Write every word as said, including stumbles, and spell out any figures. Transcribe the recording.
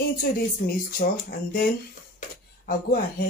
Into this mixture, and then I'll go ahead.